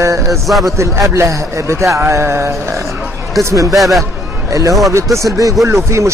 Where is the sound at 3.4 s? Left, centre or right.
Right.